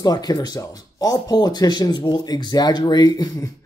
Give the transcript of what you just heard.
Let's not kid ourselves. All politicians will exaggerate.